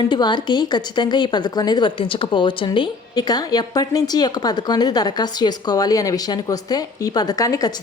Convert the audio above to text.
వంటి వారికి ఖచ్చితంగా ఈ పథకం అనేది వర్తించకపోవచ్చండి. ఇక ఎప్పటి నుంచి ఈ యొక్క పథకం అనేది దరఖాస్తు చేసుకోవాలి అనే విషయానికి వస్తే ఈ పథకాన్ని ఖచ్చితంగా